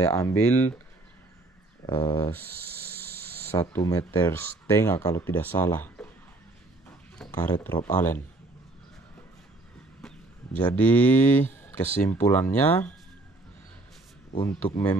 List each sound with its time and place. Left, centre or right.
0.0 s speech: centre
1.9 s speech: centre
3.5 s speech: centre
7.2 s speech: centre
10.0 s speech: centre
14.3 s speech: left